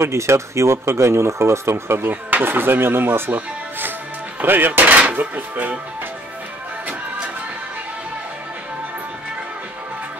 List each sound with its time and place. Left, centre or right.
0.0 s speech: right
2.3 s speech: right